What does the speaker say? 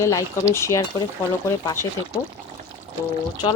Like, comment, share করে follow করে পাশে থেকো। তো চলো।